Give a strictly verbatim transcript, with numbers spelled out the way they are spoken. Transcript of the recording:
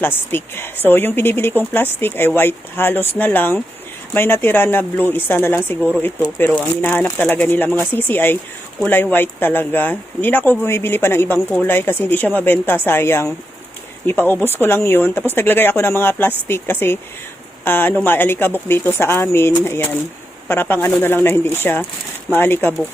Plastic. So, yung binibili kong plastic ay white halos na lang. May natira na blue, isa na lang siguro ito. Pero ang hinahanap talaga nila mga C C ay kulay white talaga. Hindi na ako bumibili pa ng ibang kulay kasi hindi siya mabenta, sayang. Ipaubos ko lang yun. Tapos naglagay ako ng mga plastic kasi uh, ano, maalikabok dito sa amin. Ayan. Para pang ano na lang na hindi siya maalikabok.